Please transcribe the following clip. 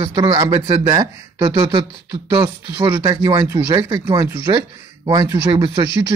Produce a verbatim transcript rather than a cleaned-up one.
Strony A B C D, to, to, to, to, to stworzy taki łańcuszek, taki łańcuszek, łańcuszek bystrości, czy